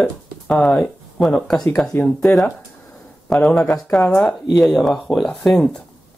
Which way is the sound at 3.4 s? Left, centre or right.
Centre.